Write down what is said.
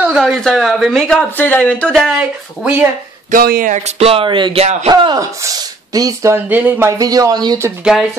Hello guys, I have a makeup today, and today we are going to explore again. Please don't delete my video on YouTube, guys.